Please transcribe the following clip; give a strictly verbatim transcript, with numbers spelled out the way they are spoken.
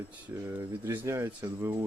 Відрізняється двигун.